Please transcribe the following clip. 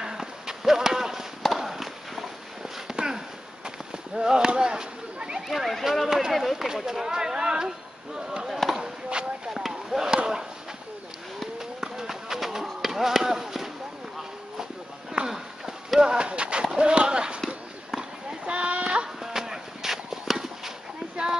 後ろのボール全部打ってこっち。